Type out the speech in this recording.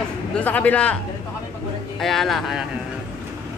Doon sa kabila. Ayala, Ayala.